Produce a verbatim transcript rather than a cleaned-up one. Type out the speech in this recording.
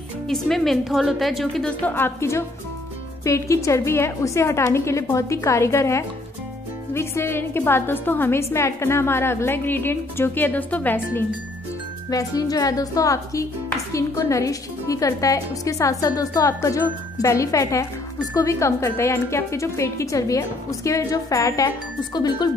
इसमें मेंथॉल होता है जो कि दोस्तों आपकी जो पेट की चर्बी है उसे हटाने के लिए बहुत ही कारगर है। विक्स ले लेने के बाद दोस्तों हमें इसमें ऐड करना है हमारा अगला इंग्रेडिएंट जो कि है दोस्तों वैसलीन। वैसलीन जो है दोस्तों आपकी स्किन को नरिश ही करता है, उसके साथ साथ दोस्तों आपका जो बेली फैट है उसको भी कम करता है, यानी कि आपके जो पेट की चर्बी है उसके जो फैट है उसको बिल्कुल।